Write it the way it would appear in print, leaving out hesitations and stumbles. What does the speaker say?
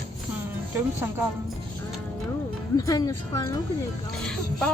Görmüsən qalın. Yox, mən uşaqlarını o qədər qalın.